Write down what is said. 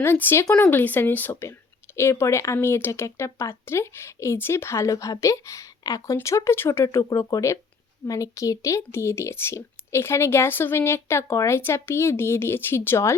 যে কোনো গ্লিসারিন সোপে। এরপরে আমি এটাকে একটা পাত্রে এই যে ভালোভাবে এখন ছোট ছোট টুকরো করে মানে কেটে দিয়ে দিয়েছি। এখানে গ্যাস ওভেনে একটা কড়াই চাপিয়ে দিয়ে দিয়েছি জল।